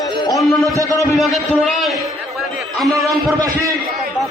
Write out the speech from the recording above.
অন্যান্য যে কোনো বিভাগের তুলনায় আমরা রংপুরবাসী।